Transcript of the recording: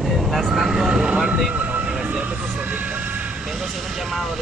La estatua de Omar Dengo en la Universidad de Costa Rica. Vengo a hacer un llamado.